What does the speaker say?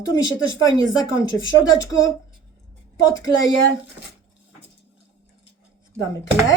Tu mi się też fajnie zakończy w środeczku. Podkleję. Damy klej.